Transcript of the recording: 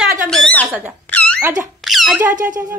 आजा मेरे पास, आजा आजा आजा आजा आजा।